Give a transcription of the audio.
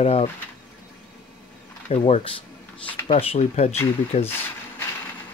It out. It works, especially PETG, because